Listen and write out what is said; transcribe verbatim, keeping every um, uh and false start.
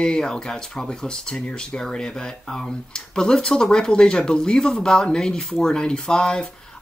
Oh God, it's probably close to ten years ago already, I bet. Um, but lived till the ripe old age, I believe, of about ninety-four or ninety-five.